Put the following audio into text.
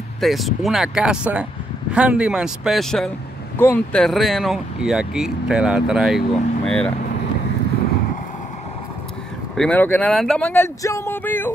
Esta es una casa Handyman Special con terreno y aquí te la traigo. Mira. Primero que nada, andamos en el Jomobile.